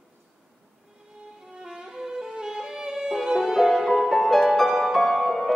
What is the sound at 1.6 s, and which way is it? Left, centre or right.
Music, centre.